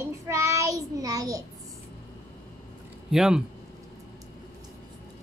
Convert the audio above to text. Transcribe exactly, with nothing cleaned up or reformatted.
Fries nuggets. Yum.